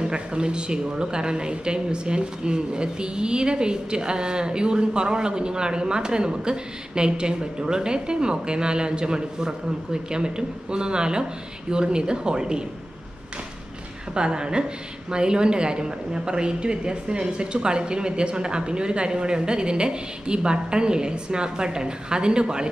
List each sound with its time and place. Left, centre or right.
0.0 s speech: right
14.1 s speech: right